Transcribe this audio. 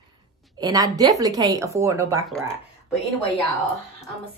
And I definitely can't afford no Baccarat. But anyway, y'all, I'm gonna see.